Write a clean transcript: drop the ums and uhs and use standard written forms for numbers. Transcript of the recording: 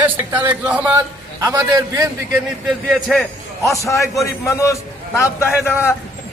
তারেক রহমান আমাদের বিএনপিকে নির্দেশ দিয়েছে, অসহায় গরিব মানুষ তাপদাহে যারা।